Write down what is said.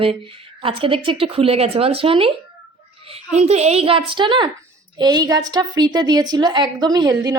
আজকে দেখছি একটু খুলে গেছে, বল সোহানি। কিন্তু এই গাছটা না, এই গাছটা ফ্রিতে দিয়েছিল, একদমই হেলদি।